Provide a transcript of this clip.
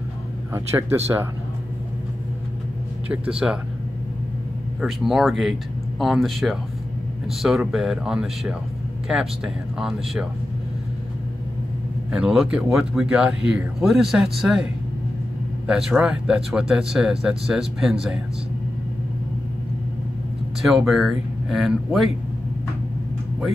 Now check this out. Check this out. There's Margate on the shelf and Soda Bed on the shelf, Capstan on the shelf. And look at what we got here. What does that say? That's right, that's what that says. That says Penzance. Tilbury, and wait.